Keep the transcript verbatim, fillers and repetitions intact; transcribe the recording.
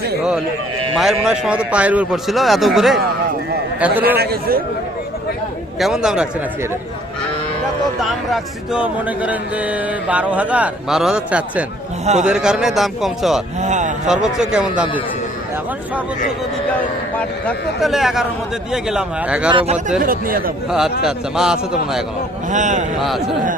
ও, মায়ের মনে হয় সময় তো পায়ের উপর পড়ছিল এত উপরে, এত গেছে। কেমন দাম রাখছেন আজকে এটা? এটা তো দাম রাখছি তো মনে করেন যে বারো হাজার। বারো হাজার চাচ্ছেন, খোদের কারণে দাম কম চাওয়া। হ্যাঁ। সর্বোচ্চ কেমন দাম দিচ্ছে? এখন সর্বোচ্চ যদি কেউ বাড়ি থাকতো তাহলে এগারোর মধ্যে দিয়ে গেলাম। আর না থাকলে এগারোর মধ্যে ফেরত নিয়ে যাবো। আচ্ছা আচ্ছা, মা আছে তো মনে হয় এখনো? হ্যাঁ। মা আছে না?